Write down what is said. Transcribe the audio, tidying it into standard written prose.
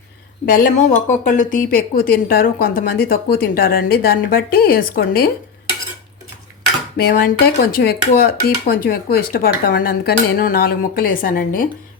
బెల్లము ఒక్కొక్కళ్ళు తీపి ఎక్కువ తింటారు, కొంతమంది తక్కువ తింటారండి. దాన్ని బట్టి వేసుకోండి. మేమంటే కొంచెం ఎక్కువ తీపి కొంచెం ఎక్కువ ఇష్టపడతామండి, అందుకని నేను 4 ముక్కలు వేసానండి.